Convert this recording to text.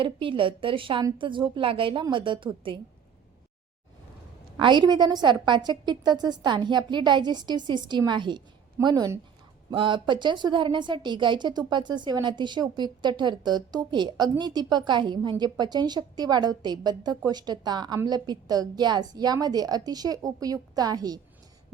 पिलं तर शांत झोप लागायला मदत होते. आयुर्वेदानुसार पाचक पित्ताचं स्थान हे आपली डायजेस्टिव्ह सिस्टीम आहे. म्हणून पचन सुधारण्यासाठी गाईच्या तुपाचं सेवन अतिशय उपयुक्त ठरतं. तूप हे अग्निदीपक आहे, म्हणजे पचनशक्ती वाढवते. बद्धकोष्ठता, आम्लपित्त, गॅस यामध्ये अतिशय उपयुक्त आहे.